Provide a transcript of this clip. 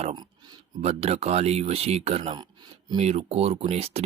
భద్రకాళి వశీకరణం. మీరు కోరుకునే స్త్రీ.